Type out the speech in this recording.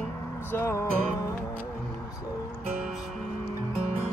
Are so sweet.